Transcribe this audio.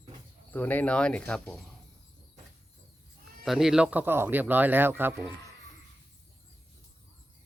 ตัวน้อยๆนี่ครับผม ตอนนี้รกเขาก็ออกเรียบร้อยแล้วครับผม